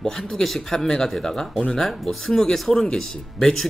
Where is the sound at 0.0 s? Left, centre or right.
Centre.